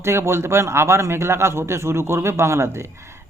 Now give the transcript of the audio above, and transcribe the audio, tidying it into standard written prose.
থেকে বলতে পারেন আবার মেঘলা আকাশ হতে শুরু করবে বাংলাতে।